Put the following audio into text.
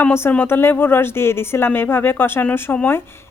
চামচের মতো লেবুর রস দিয়ে দিছিলাম এভাবে কষানোর সময়।